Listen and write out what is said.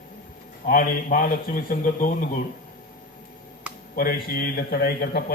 आणि महालक्ष्मी संघ 2 गुण. परेशी चढाई करता.